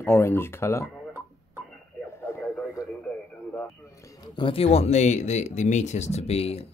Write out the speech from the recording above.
Orange colour. Now if you want the meters to be